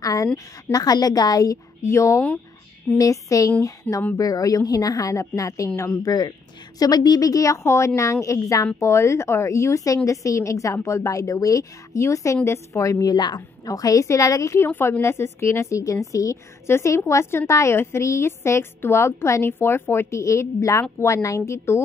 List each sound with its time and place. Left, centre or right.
0.0 s a sound: left
0.7 s a woman's voice: left
3.9 s a woman's voice: left
4.2 s a woman's voice: left
6.0 s a woman's voice: left
13.1 s a woman's voice: left
14.7 s a woman's voice: left